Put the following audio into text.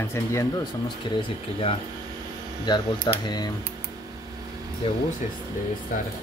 Encendiendo, eso nos quiere decir que ya el voltaje de bus debe estar.